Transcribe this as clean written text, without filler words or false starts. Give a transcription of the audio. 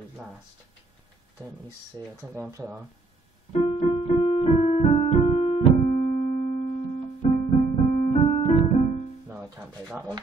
Last. Don't you see? I don't think I can play that one. No, I can't play that one.